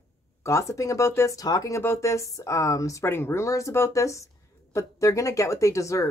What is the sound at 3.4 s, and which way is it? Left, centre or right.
Speech, left.